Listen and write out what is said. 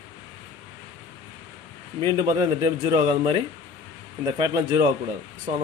மீண்டும் பார்த்தீங்கன்னா இந்த டேப் ஜீரோ ஆகாத மாதிரி இந்த ஃபேட்லாம் ஜீரோ ஆகக்கூடாது. ஸோ அந்த